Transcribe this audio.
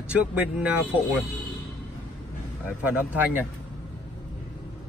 Trước bên phụ này. Đấy, phần âm thanh này.